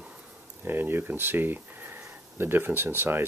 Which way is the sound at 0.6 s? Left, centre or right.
Right.